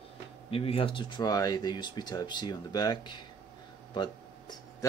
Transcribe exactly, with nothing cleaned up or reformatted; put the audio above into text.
Maybe you have to try the U S B type C on the back, but